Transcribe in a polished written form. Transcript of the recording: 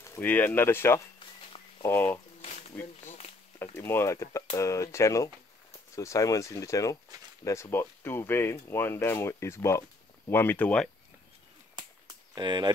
We another shaft, or we more like a channel. So Simon's in the channel. There's about two vein. One of them is about 1 meter wide. And I